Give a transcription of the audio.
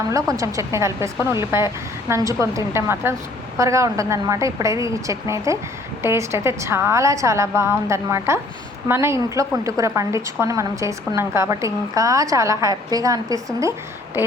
కొంచెం చట్నీ కలిపేసుకొని ఉల్లిపాయ నంజుకొని తింటే మాత్రం సూపర్గా ఉంటుందన్నమాట. ఇప్పుడైతే ఈ చట్నీ అయితే టేస్ట్ అయితే చాలా చాలా బాగుందన్నమాట. మన ఇంట్లో పుంటికూర పండించుకొని మనం చేసుకున్నాం కాబట్టి ఇంకా చాలా హ్యాపీగా అనిపిస్తుంది.